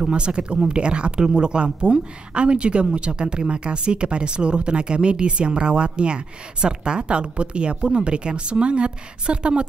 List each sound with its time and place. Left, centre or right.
0.0 s speech: right